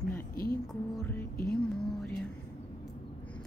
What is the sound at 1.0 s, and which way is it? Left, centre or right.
Speech, centre.